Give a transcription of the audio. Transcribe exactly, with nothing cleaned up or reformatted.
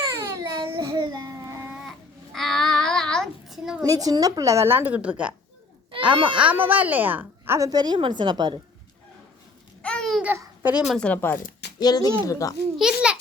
இல்ல இல்ல இல்ல. ஆ, அவன் சின்ன நீ சின்ன பிள்ளை விளாண்டுக்கிட்டு இருக்க. ஆமாம், ஆமாவா இல்லையா? அவன் பெரிய மனுஷனை பாரு. அங்க. பெரிய மனுஷனை பாரு, எழுதிக்கிட்டு இருக்கான். இல்ல.